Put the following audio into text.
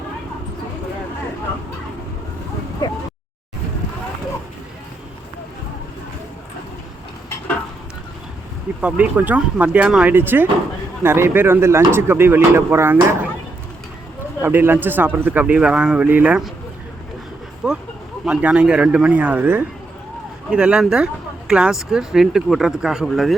இப்போ அப்படியே கொஞ்சம் மத்தியானம் ஆயிடுச்சு. நிறைய பேர் வந்து லஞ்சுக்கு அப்படியே வெளியில் போகிறாங்க. அப்படியே லஞ்சு சாப்பிட்றதுக்கு அப்படியே வராங்க வெளியில். இப்போது மத்தியானம் இங்கே 2 மணி ஆகுது. இதெல்லாம் இந்த கிளாஸ்க்கு ரெண்ட்டுக்கு விடுறதுக்காக உள்ளது.